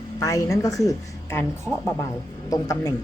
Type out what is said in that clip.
ไปนั่นก็คือการเคาะเบาๆ ตรงตำแหน่ง